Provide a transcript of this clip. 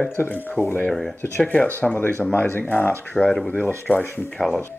And cool area. So check out some of these amazing arts created with illustration colours.